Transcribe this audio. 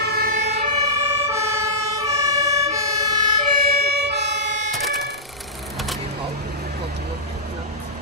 (no speech)